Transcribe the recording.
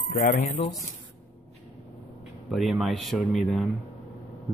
Grab handles. Buddy of mine showed me them.